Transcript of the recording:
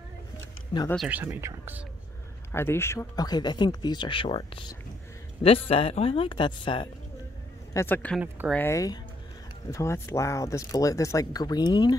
No, those are semi-trunks. Are these short? Okay, I think these are shorts. This set, oh, I like that set. That's like kind of gray. Oh, that's loud. This blue, this like green.